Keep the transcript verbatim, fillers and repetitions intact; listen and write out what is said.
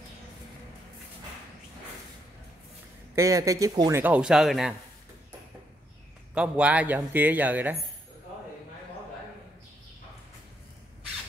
Cái cái chiếc khu này có hồ sơ rồi nè. Có hôm qua giờ hôm kia giờ rồi đó.